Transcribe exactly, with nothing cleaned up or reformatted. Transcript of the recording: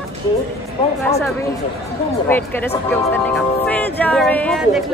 बस अभी वेट करें सबके उतरने का, फिर जा रहे हैं। देख।